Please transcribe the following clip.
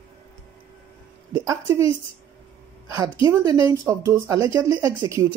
The activists had given the names of those allegedly executed.